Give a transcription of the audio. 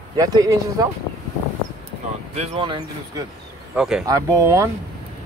You take the engines down? No, this one engine is good. Okay. I bought one.